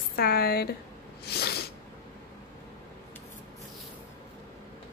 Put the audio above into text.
Side.